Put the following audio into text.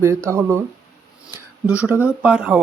তা হলো 200 টাকা পার হাওয়ার।